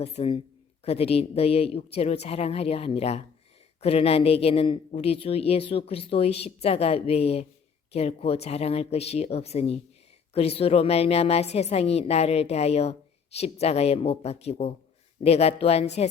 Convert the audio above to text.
것은 그들이 너희의 육체로 자랑하려 함이라. 그러나 내게는 우리 주 예수 그리스도의 십자가 외에 결코 자랑할 것이 없으니 그리스도로 말미암아 세상이 나를 대하여 십자가에 못 박히고 내가 또한.